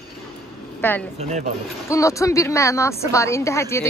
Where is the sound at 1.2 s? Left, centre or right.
Centre.